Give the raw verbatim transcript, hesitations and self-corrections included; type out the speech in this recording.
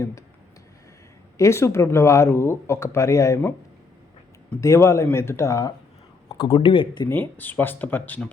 యేసు ప్రభుల వారు ఒక పర్యాయము దేవాలయం ఎదుట ఒక గుడ్డి వ్యక్తిని స్వస్థపరిచిన.